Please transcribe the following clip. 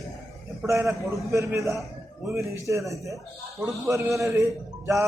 ఎప్పుడైనా కొడుకు పేరు మీద భూమి రిజిస్ట్రేషన్ అయితే కొడుకు పేరు మీద.